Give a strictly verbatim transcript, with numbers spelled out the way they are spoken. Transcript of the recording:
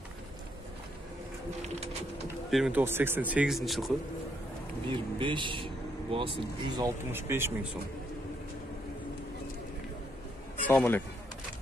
Бир миң тогуз жүз сексен сегизинчи жылкы, бир беш, баасы жүз алтымыш беш миң сом. Салам алейкум.